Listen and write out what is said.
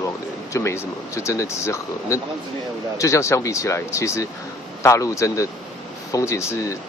望的，就没什么，就真的只是河。那就这样相比起来，其实大陆真的风景是。